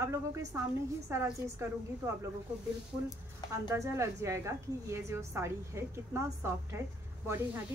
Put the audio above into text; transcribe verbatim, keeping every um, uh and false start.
आप लोगों के सामने ही सारा चीज़ करूँगी तो आप लोगों को बिल्कुल अंदाज़ा लग जाएगा कि ये जो साड़ी है कितना सॉफ्ट है। बॉडी।